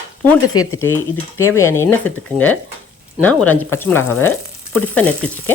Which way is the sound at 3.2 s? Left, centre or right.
Centre.